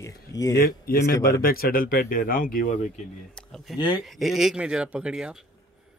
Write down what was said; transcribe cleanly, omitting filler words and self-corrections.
ये मैं बरबैक saddle pad दे रहा हूँ गिव अवे के लिए। ये एक मिनट जरा पकड़िए आप।